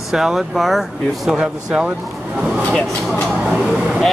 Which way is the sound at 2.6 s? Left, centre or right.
Centre.